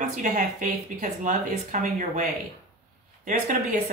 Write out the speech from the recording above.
Wants you to have faith because love is coming your way. There's going to be a